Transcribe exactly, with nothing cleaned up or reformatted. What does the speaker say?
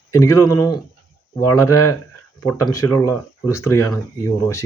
എനിക്ക് തോന്നുന്നു വളരെ പൊട്ടൻഷ്യലുള്ള ഒരു സ്ത്രീയാണ് ഈ ഉർവശി.